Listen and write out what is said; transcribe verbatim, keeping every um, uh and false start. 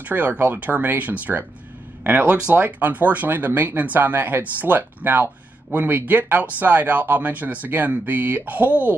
Trailer called a termination strip. And it looks like, unfortunately, the maintenance on that had slipped. Now, when we get outside, I'll, I'll mention this again, the whole